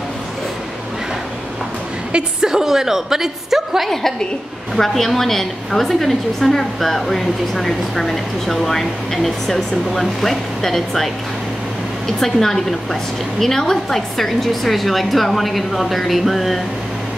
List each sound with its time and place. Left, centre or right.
2.4 s a woman's voice: centre
4.7 s a woman's voice: centre
12.1 s a woman's voice: centre